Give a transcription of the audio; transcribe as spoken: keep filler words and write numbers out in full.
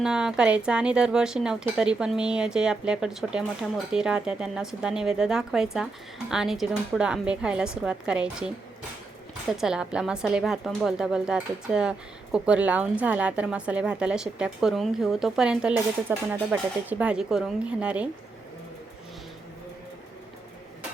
करायचा आणि दरवर्षी नव्हते तरी पण मी जे आपल्याकडे छोट्या मोठ्या मूर्ती राहत्या त्यांनासुद्धा नैवेद्य दाखवायचा आणि तिथून पुढं आंबे खायला सुरुवात करायची. तर चला, आपला मसाले भात पण बोलता बोलता आताच कुकर लावून झाला. तर मसाले भाताला शिट्ट्या करून घेऊ. तोपर्यंत लगेचच आपण आता बटाट्याची भाजी करून घेणार आहे.